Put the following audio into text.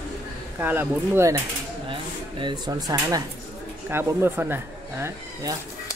K là 40 này. Đấy, đây xoắn sáng này, K 40 phân này. Đấy nhá.